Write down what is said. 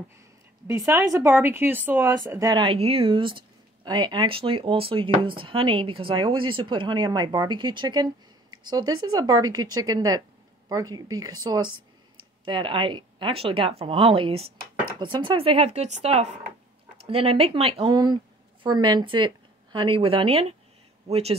Besides the barbecue sauce that I used, I actually also used honey because I always used to put honey on my barbecue chicken. So this is a barbecue chicken, that barbecue sauce that I actually got from Ollie's, but sometimes they have good stuff. And then I make my own fermented honey with onion, which is